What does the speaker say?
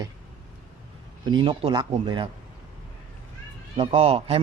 ตัวนี้นกตัวรักผมเลยนะครับ แล้วก็ให้